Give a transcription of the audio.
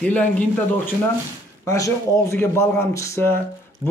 Elanginta dokchin ham mana shu og'ziga balg'am chiqsa.